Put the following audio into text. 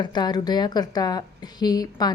हृदयाकरता ही पानं.